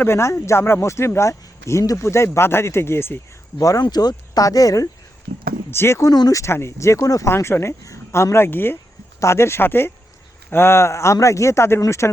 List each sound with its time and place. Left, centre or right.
0.0 s speech: left
3.6 s speech: left
5.7 s speech: left
6.0 s speech: left
6.4 s speech: left
7.3 s speech: left
8.4 s speech: left